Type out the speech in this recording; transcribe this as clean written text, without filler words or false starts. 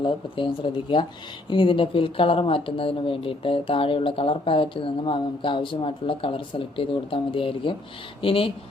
പ്രത്യേകം ശ്രദ്ധിക്കുക. ഇനി ഇതിന്റെ ഫിൽ കളർ മാറ്റുന്നതിന് വേണ്ടിയിട്ട് താഴെയുള്ള കളർ പാലറ്റിൽ നിന്നും നമുക്ക് ആവശ്യമായിട്ടുള്ള കളർ സെലക്ട് ചെയ്ത് കൊടുത്താൽ മതിയായിരിക്കും. ഇനി